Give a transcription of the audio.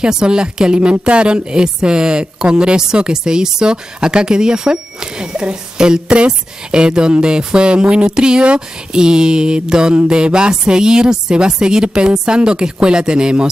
Son las que alimentaron ese Congreso que se hizo acá. ¿Qué día fue? El 3. El 3, donde fue muy nutrido y donde se va a seguir pensando qué escuela tenemos.